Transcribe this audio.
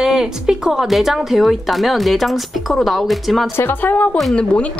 스피커가 내장되어 있다면 내장 스피커로 나오겠지만 제가 사용하고 있는 모니터